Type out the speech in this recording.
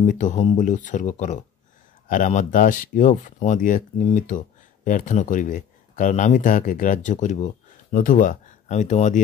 নিমিত্ত হোম বলি উৎসর্গ করো। আর আমার দাস ইয়োব তোমাদিগের নিমিত্ত প্রার্থনা করিবে, কারণ আমি তাহাকে গ্রাহ্য করিব, নতুবা আমি তোমাদের।